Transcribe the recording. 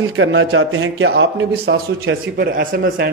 करना चाहते हैं? क्या आपने भी 786 पर SMS send